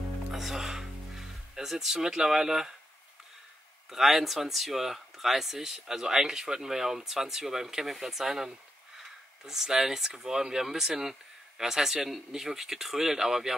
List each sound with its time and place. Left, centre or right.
0.3 s music: centre
3.9 s speech: centre